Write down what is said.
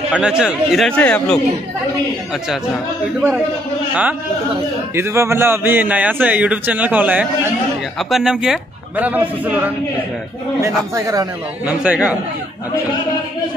अरुणाचल इधर से है आप लोग? अच्छा। हाँ, यूट्यूबर मतलब अभी नया से यूट्यूब चैनल खोला है। आपका नाम क्या है? मेरा नाम सुशील उरांव। मैं नामसाई का रहने वाला हूँ। नामसाई का? अच्छा।